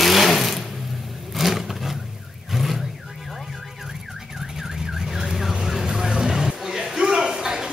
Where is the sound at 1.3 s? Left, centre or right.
Centre.